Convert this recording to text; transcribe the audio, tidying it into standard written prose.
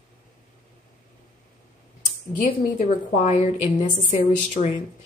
Give me the required and necessary strength